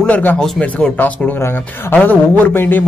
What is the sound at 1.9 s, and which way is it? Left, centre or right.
Speech, left.